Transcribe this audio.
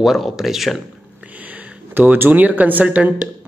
Over operation. તો junior consultant.